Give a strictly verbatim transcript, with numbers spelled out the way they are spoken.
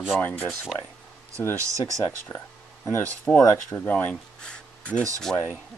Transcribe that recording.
Going this way. So there's six extra. And there's four extra going this way.